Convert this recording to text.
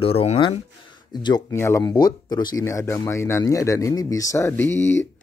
Dorongan, joknya lembut, terus ini ada mainannya dan ini bisa di.